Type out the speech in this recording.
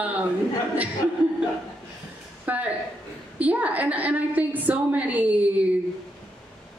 But yeah, and I think so many